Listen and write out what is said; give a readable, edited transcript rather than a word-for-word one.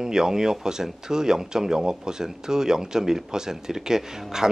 0.025%, 0.05%, 0.1% 이렇게.